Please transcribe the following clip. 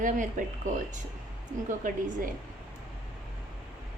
మీరు పెట్టుకోవచ్చు. ఇంకొక డిజైన్.